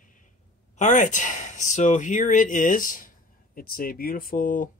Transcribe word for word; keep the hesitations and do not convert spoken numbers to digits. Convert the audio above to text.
All right, so here it is. It's a beautiful